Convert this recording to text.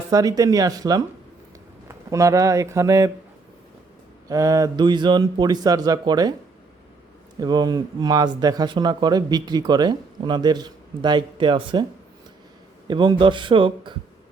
হ্যাচারিতে নিয়ে আসলাম। ওনারা এখানে দুইজন পরিচর্যা করে এবং মাছ দেখাশোনা করে, বিক্রি করে, ওনাদের দায়িত্বে আছে। এবং দর্শক,